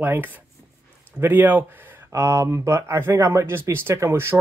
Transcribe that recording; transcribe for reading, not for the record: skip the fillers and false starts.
Length video. But I think I might just be sticking with short.